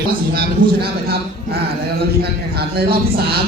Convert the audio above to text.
ราชสีมาเป็นผู้ชนะไปครับแล้วเรามีการแข่งขันในรอบที่ 3